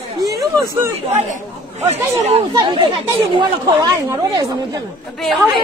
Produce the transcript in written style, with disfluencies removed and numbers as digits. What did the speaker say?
ညီတို့မဆွေး တပ်ရမှုစက်ပြီး တပ်ရမှုကလည်းခေါ်သွားရင် ငါတို့လည်းဆိုနေဖြစ်မယ်။ ဟုတ်။